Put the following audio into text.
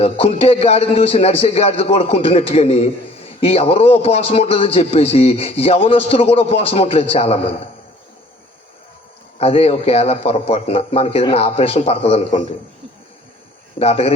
కుంటే గాడిని చూసి నడిచే గాడిద కూడా కుంటినట్టుగాని ఈ ఎవరో ఉపవాసం ఉంటుందని చెప్పేసి యవనస్తులు కూడా ఉపవాసం ఉండలేదు చాలామంది. అదే ఒకవేళ పొరపాటున మనకి ఏదైనా ఆపరేషన్ పడుతుంది అనుకోండి, డాక్టర్ గారు.